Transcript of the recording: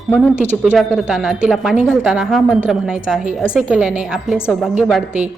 म्हणून तिची पूजा करताना, तिला पाणी घालताना हा मंत्र म्हणायचा आहे. असे केल्याने आपले सौभाग्य वाढते.